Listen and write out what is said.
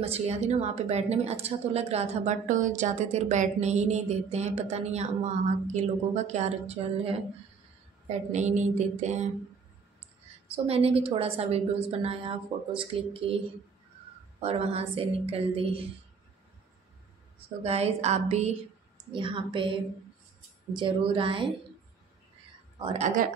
मछलियाँ थी ना, वहाँ पे बैठने में अच्छा तो लग रहा था, बट ज़्यादा देर बैठने ही नहीं देते हैं। पता नहीं वहाँ के लोगों का क्या रिचुअल है, बैठने ही नहीं देते हैं। सो मैंने भी थोड़ा सा वीडियोस बनाया, फ़ोटोज़ क्लिक की और वहाँ से निकल दी। सो गाइज़, आप भी यहाँ पे ज़रूर आएँ और अगर।